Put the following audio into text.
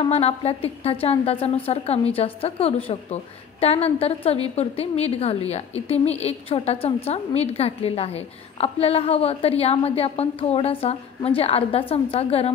प्रमाण आपल्या तिखटाच्या अंदाजानुसार कमी जास्त करू शकतो. त्यानंतर चवीपुरते मीठ घालूया. इथे मी एक छोटा चमचा मीठ घातलेला आहे. आपल्याला हवं तर यामध्ये आपण थोडासा म्हणजे अर्धा चमचा गरम.